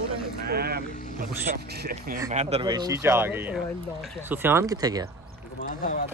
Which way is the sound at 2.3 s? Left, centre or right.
Right.